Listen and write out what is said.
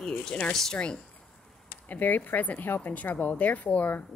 Refuge and our strength, a very present help in trouble. Therefore,